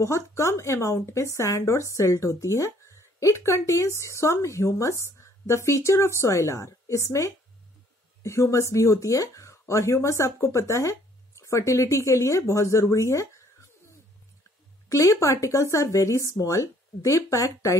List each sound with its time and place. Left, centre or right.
0.0 s speech: left
14.9 s speech: left